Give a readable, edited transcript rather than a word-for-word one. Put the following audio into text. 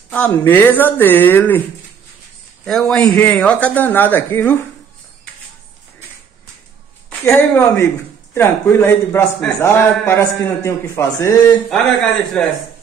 A mesa dele. É uma engenhoca danada aqui, viu? E aí, meu amigo? Tranquilo aí, de braço cruzado, parece que não tem o que fazer. Olha, cara de estresse.